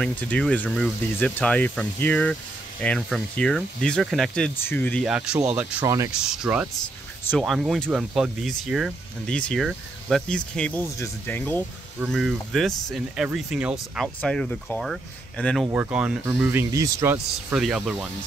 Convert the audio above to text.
Going to do is remove the zip tie from here and from here. These are connected to the actual electronic struts. So I'm going to unplug these here and these here, let these cables just dangle, remove this and everything else outside of the car, and then we'll work on removing these struts for the other ones.